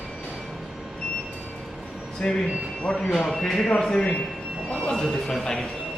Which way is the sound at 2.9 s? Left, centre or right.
Left.